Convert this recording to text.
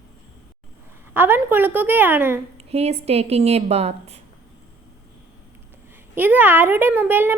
അവൻ കുളിക്കുകയാണ്. He is taking a bath. ഇത് ആരുടെ മൊബൈൽ?